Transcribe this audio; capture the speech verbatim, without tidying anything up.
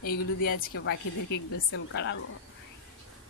এগুলো দিয়ে আজকে পাখিদেরকে গোসল করাবো।